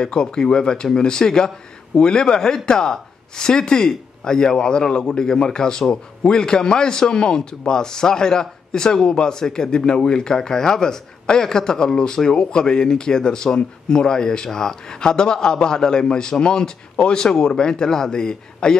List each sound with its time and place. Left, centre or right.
0.0 s speech: centre